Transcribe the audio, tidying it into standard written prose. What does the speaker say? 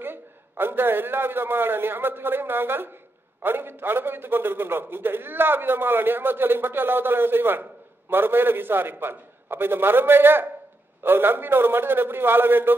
அந்த எல்லா விதமான நியமத்துகளையும் நாங்கள் அனுபவித்துக் கொண்டிருக்கின்றோம். இந்த எல்லா விதமான நியமத்துகளையும் பற்றி அல்லாஹ் தஆலா என்ன செய்வான்? மறுமையில விசாரிப்பான். அப்ப இந்த மறுமையை நம்பின ஒரு மனிதன் எப்படி வாழ வேண்டும்?